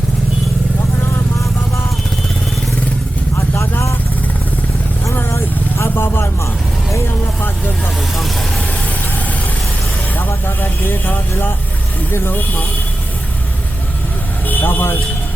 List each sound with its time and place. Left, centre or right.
3.3 s vehicle: left
5.7 s vehicle: left
10.2 s vehicle: left
12.1 s speech: left
14.4 s vehicle: left